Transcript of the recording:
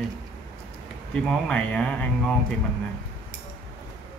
Cái món này ăn ngon thì mình.